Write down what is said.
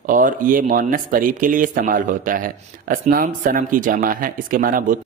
और ये मुअन्नस करीब के लिए इस्तेमाल होता है। असनाम सनम की जमा है, इसके माना बुत।